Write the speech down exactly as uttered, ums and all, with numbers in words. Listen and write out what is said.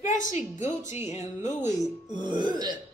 Especially Gucci and Louis. Ugh.